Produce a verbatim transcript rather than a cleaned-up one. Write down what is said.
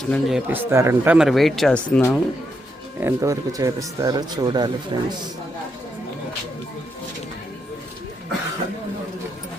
చేపిస్తారంట. మరి వెయిట్ చేస్తున్నాము, ఎంతవరకు చేపిస్తారో చూడాలి ఫ్రెండ్స్.